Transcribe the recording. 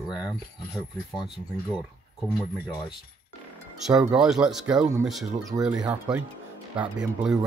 Around and hopefully find something good. Come with me, guys. So guys, let's go. The missus looks really happy about being blue.